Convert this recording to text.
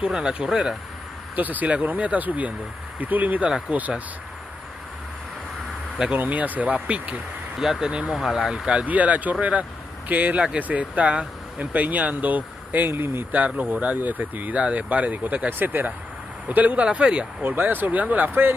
Nocturna en La Chorrera. Entonces, si la economía está subiendo y tú limitas las cosas, la economía se va a pique. Ya tenemos a la alcaldía de La Chorrera, que es la que se está empeñando en limitar los horarios de festividades, bares, discotecas, etcétera. ¿A usted le gusta la feria? O váyase olvidando la feria.